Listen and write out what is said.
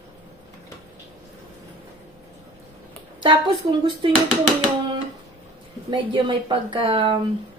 Tapos kung gusto niyo pong yung medyo may pagka